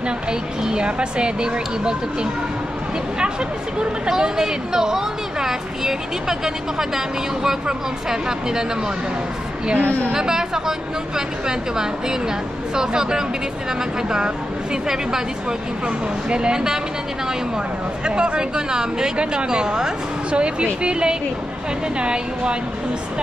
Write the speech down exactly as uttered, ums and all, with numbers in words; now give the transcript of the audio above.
Ng IKEA kasi they were able to think. Actually, siguro matagal na rin Only, no, to. Only last year, hindi pa ganito kadami yung work from home setup nila na models. Yeah. Mm. Nabasa ko nung twenty twenty-one, ayun nga. So, sobrang bilis nila mag-adapt since everybody's working from home. Galing. Ang dami na nila ngayong models. Ito, Yeah, so, ergonomic, ergonomic. Because So, if you Wait. feel like, ano na, you want to